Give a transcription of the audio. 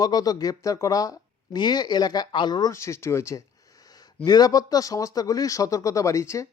ক্রমাগত গ্রেপ্তার করা নিয়ে এলাকায় আলোড়ন সৃষ্টি হয়েছে। নিরাপত্তা সংস্থাগুলি সতর্কতা বাড়িয়েছে।